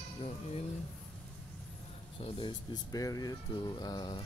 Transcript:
Go in. So there's this barrier to